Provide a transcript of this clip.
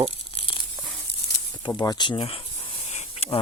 До побачення.